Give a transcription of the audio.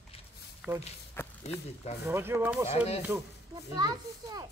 Dođi. Idi, Tane. Dođi ovamo, sedni tu. Ne plaši se.